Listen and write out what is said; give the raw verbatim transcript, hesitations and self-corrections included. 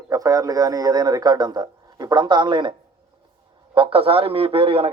ఎఫ్ఐఆర్లు కానీ ఏదైనా రికార్డ్ అంతా. ఇప్పుడంతా ఆన్లైనే. ఒక్కసారి మీ పేరు కనుక.